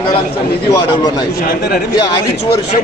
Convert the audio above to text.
मंडळांचा निधी वाढवला नाही. ते 2.5 वर्ष.